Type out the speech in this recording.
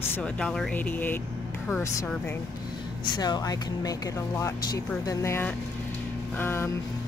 So $1.88 per serving. So I can make it a lot cheaper than that.